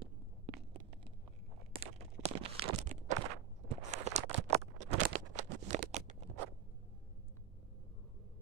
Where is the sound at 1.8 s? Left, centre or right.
Right.